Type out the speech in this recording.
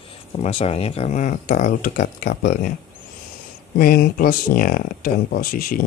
Pemasangannya karena terlalu dekat kabelnya. Main plusnya dan posisinya.